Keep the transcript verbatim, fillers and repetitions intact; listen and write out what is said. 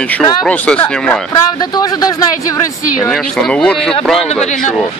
Ничего, просто снимаю. Правда тоже должна идти в Россию. Конечно, ну вот же правда, чего.